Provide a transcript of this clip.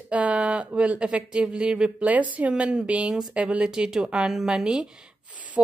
will effectively replace human beings' ability to earn money.